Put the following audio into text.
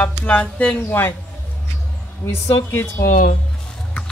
Plantain wine, we soak it for.